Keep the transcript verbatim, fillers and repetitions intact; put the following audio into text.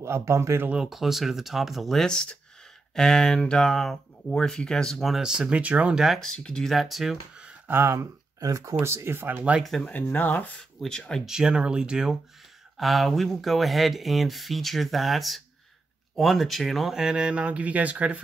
I'll bump it a little closer to the top of the list. And, uh, or if you guys wanna submit your own decks, you could do that too. Um, and of course, if I like them enough, which I generally do, uh, we will go ahead and feature that on the channel, and then I'll give you guys credit for